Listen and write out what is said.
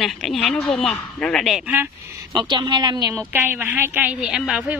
Nè, cả nhà thấy nó vuông không? Rất là đẹp ha. 125.000 một cây và hai cây thì em bao phí.